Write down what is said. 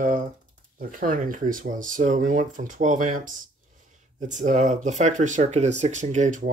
The current increase was. So we went from 12 amps. It's the factory circuit is 16 gauge